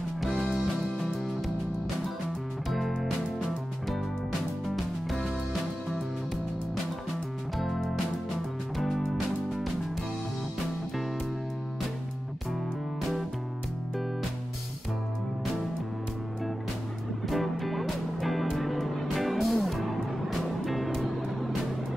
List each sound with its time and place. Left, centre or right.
3.0 s music: centre
7.5 s music: centre
17.3 s music: centre